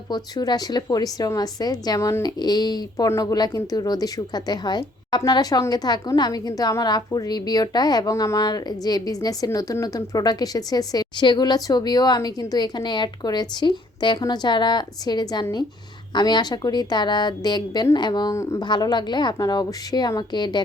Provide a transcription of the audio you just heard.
প্রচুর আসলে পরিশ্রম আছে, যেমন এই পণ্যগুলা কিন্তু রোদে শুকাতে হয়। আপনারা সঙ্গে থাকুন, আমি কিন্তু আমার আপুর রিভিউটা এবং আমার যে বিজনেসের নতুন নতুন প্রোডাক্ট এসেছে সেগুলো ছবিও আমি কিন্তু এখানে অ্যাড করেছি। তো এখনও যারা ছেড়ে যাননি, আমি আশা করি তারা দেখবেন এবং ভালো লাগলে আপনারা অবশ্যই আমাকে।